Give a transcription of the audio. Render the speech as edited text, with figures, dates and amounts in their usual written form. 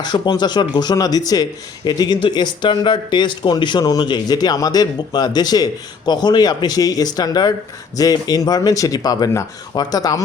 850 watt ঘোষণা দিচ্ছে, এটি কিন্তু standard test condition অনুযায়ী, যেটি আমাদের দেশে কখনোই আপনি সেই স্ট্যান্ডার্ড যে এনভায়রনমেন্ট সেটি পাবেন না। অর্থাৎ।